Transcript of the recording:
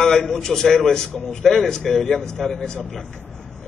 Hay muchos héroes como ustedes que deberían estar en esa placa.